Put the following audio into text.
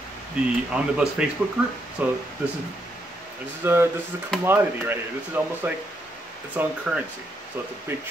The Omnibus Facebook group. So this is a commodity right here. This is almost like its own currency. So it's a big.